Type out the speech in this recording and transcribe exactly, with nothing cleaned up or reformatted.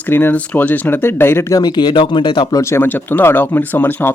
Screen అనేది scroll చేసినట్టయితే డైరెక్ట్గా మీకు ఏ డాక్యుమెంట్ అయితే అప్లోడ్ చేయమని చెప్తుందో ఆ డాక్యుమెంట్కి సంబంధించిన.